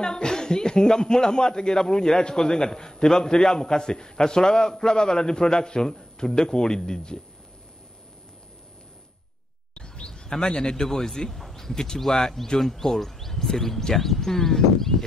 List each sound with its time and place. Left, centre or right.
0.0 s speech: left
9.8 s bird: left
10.9 s speech: centre
11.5 s speech: centre